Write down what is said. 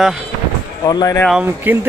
অনলাইনে আম কিনতে।